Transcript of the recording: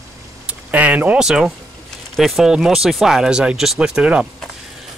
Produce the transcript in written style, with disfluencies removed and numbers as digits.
And also, they fold mostly flat as I just lifted it up.